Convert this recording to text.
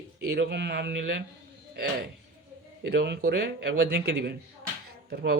এইরকম মাপ নিলেন, এরকম করে একবার জেঁকে দিবেন, তারপর।